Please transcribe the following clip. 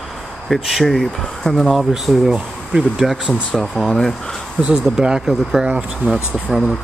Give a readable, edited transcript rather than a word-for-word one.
its shape. And then obviously there'll be the decks and stuff on it. This is the back of the craft, and that's the front of the